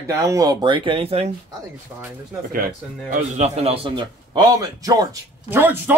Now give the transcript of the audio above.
Down, will it break anything? I think it's fine. There's nothing else in there. Oh, there's nothing else in there. Oh, man, George! George, don't!